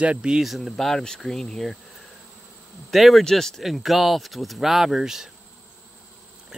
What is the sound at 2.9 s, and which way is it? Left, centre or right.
Speech, centre.